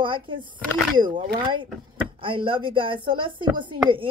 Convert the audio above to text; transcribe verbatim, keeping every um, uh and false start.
I can see you, all right? I love you guys. So let's see what's in your